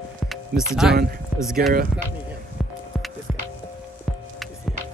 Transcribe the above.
Mr. John Esguerra. Not me, him. This guy.